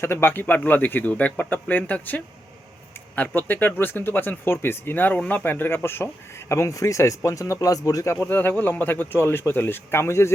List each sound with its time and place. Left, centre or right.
0.0 s speech: left
8.1 s speech: left